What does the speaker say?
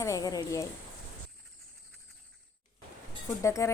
വേഗം റെഡിയായി. ഫുഡൊക്കെ.